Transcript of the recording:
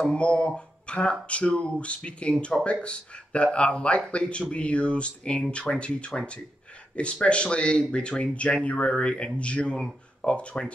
Some more part 2 speaking topics that are likely to be used in 2020, especially between January and June of